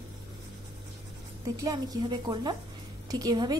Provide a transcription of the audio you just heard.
দেখলে আমি কিভাবে করলাম, ঠিক এভাবেই।